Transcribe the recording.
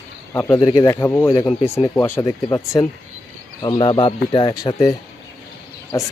আপনাদেরকে দেখাবো। এই দেখুন পেছনে কুয়াশা দেখতে পাচ্ছেন। আমরা বাপ বিটা একসাথে।